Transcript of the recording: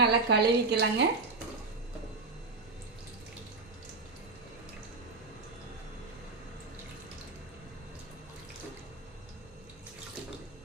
நல்லா கழுவிக்கலாங்க.